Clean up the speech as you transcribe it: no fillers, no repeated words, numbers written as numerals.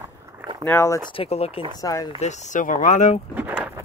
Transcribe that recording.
Now let's take a look inside of this Silverado.